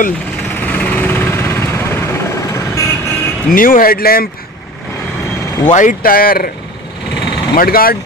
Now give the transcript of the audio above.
New headlamp, white tyre, mudguard.